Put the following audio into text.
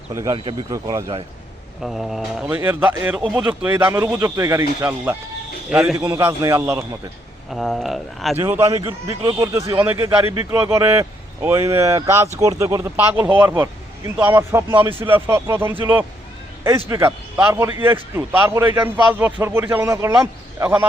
ফলে গাড়িটা বিক্রয় করা যায়। তবে এর উপযুক্ত, এই দামের উপযুক্ত এই গাড়ি ইনশাআল্লাহ। গাড়িতে কোনো কাজ নেই আল্লাহ রহমতে। যেহেতু আমি বিক্রয় করতেছি, অনেকে গাড়ি বিক্রয় করে ওই কাজ করতে করতে পাগল হওয়ার পর, কিন্তু আমার স্বপ্ন, আমি ছিল প্রথম ছিল H pick up, তারপর EX2, তারপরে এটা আমি 5 বছর পরিচালনা করলাম। এখন।